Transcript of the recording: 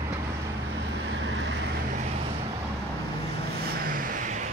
(no speech)